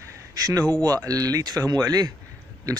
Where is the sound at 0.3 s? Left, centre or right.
Right.